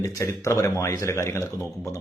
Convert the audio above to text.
ചരിത്രപരമായ ചില കാര്യങ്ങളൊക്കെ നോക്കുമ്പോൾ.